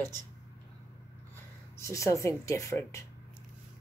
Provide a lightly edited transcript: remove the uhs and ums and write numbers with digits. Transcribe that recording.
It's just something different.